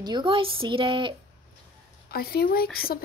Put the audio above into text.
You guys see that? I feel like something.